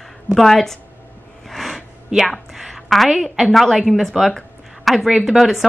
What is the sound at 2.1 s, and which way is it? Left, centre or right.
Speech, centre.